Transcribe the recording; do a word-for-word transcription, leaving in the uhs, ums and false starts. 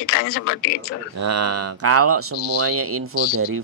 Ceritanya seperti itu. Nah, kalau semuanya info dari